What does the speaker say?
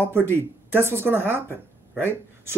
Property, that's what's going to happen, right? So